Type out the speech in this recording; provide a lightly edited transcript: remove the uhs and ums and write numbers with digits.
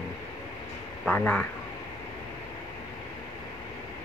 Tanah.